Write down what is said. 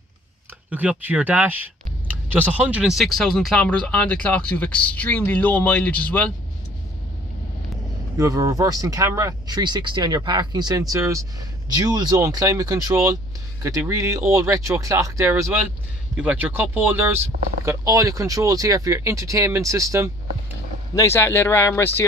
Looking up to your dash, just 106,000 kilometers on the clock, so you have extremely low mileage as well. You have a reversing camera, 360 on your parking sensors, dual zone climate control. Got the really old retro clock there as well. You've got your cup holders, you've got all your controls here for your entertainment system. Nice leather armrest here.